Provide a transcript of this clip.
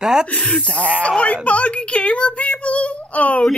That's sad. Soybug gamer people? Oh,